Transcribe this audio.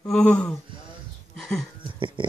Ooh.